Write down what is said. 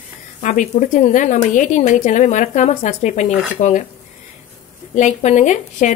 அப்படி பிடிச்சிருந்தா நம்ம 18 மகி சேனலை மறக்காமல் சப்ஸ்கிரைப் பண்ணி வச்சுக்கோங்க. லைக் பண்ணுங்கள், ஷேர்.